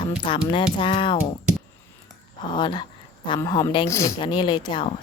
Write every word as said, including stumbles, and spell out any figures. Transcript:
ตำๆนะเจ้า พอตำหอมแดงเสร็จก็นี่เลยเจ้า